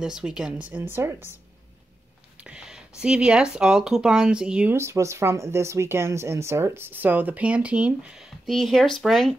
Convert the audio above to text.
This weekend's inserts. CVS, all coupons used was from this weekend's inserts. So the Pantene, the hairspray.